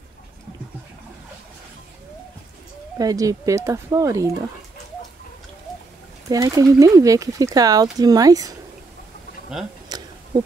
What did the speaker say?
Pé de ipê tá florido, ó. Pena que a gente nem vê que fica alto demais. Hã? O